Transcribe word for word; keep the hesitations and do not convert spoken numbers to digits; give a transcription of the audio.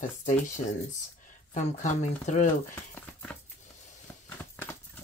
Manifestations from coming through.